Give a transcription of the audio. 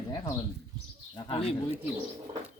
แล้วเขาราคา เขารีบบุยถิ่ม